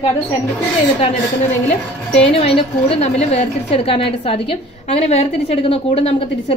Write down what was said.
അത് സെൻട്രിഫ്യൂജ് ചെയ്തിട്ടാണ് എടുക്കുന്നതെങ്കിൽ തേനും അതിന്റെ കൂടും തമ്മിൽ വേർതിരിച്ചെടുക്കാനായിട്ട് സാധിക്കും. അങ്ങനെ വേർതിരിച്ചെടുക്കുന്ന കൂട് നമുക്ക് തിരിച്ച്